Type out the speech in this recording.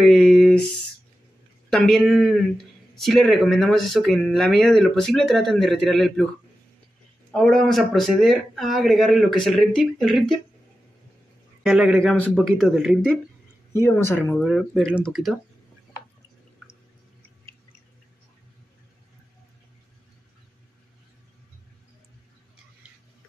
Pues también sí les recomendamos eso, que en la medida de lo posible traten de retirarle el plug. Ahora vamos a proceder a agregarle lo que es el rip tip. El rip tip. Ya le agregamos un poquito del rip tip y vamos a removerlo un poquito.